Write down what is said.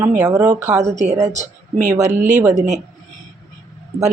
ఎవరో కాదు ధీరజ్, మీ వల్లి వదినే.